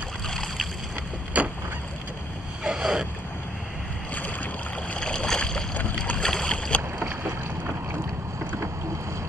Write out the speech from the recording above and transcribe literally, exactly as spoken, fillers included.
(no speech)